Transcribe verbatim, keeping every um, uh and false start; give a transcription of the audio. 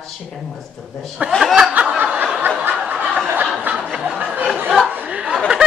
Chicken was delicious.